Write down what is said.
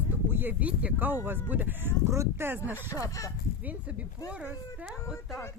Уявіть, яка у вас буде крутезна шапка. Він собі поросте отак.